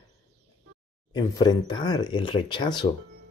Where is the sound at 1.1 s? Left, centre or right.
Centre.